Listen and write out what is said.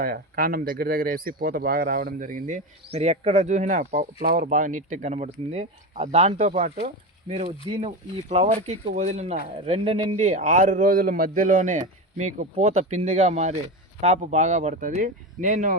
కాండం దగ్గర దగ్గర వేసి పూత బాగా రావడం జరిగింది. మీరు ఎక్కడ చూసినా ఫ్లవర్ బాగా నీట్గా కనబడుతుంది. దాంతోపాటు మీరు ఈ ఫ్లవర్ కిక్ వదిలిన 2 నుండి 6 రోజుల మధ్యలోనే మీకు పూత పిందిగా మారి కాపు బాగా పడుతుంది. నేను.